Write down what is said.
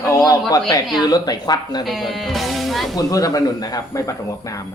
อ๋อปอดแตกคือรถไต่ควัดนะทุกคนขอบคุณผู้สนับสนุนนะครับ ไม่ประสงค์ออกนาม